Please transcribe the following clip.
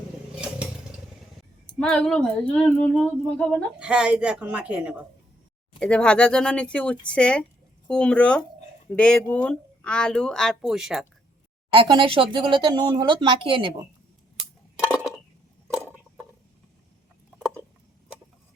মা, এগুলো ভাজার জন্য নুন হলুদ মাখাবে না? হ্যাঁ, এই যে এখন মাখিয়ে নেব। এই যে ভাজার জন্য নিচ্ছি উচ্ছে, কুমড়ো, বেগুন, আলু আর পুঁই শাক। এখন এই সবজিগুলোতে নুন হলুদ মাখিয়ে নেব।